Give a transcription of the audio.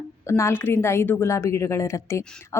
4ರಿಂದ 5 ಗುಲಾಬಿ ಗಿಡಗಳಿರುತ್ತೆ.